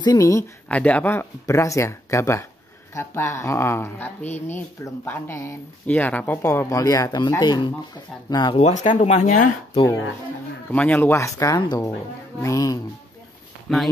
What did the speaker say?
Sini ada apa? Beras ya, gabah. Gabah. Oh. Tapi ini belum panen. Iya, rapopo, mau lihat yang penting. Nah, luas kan rumahnya? Tuh. Rumahnya luas kan tuh. Nih. Nah,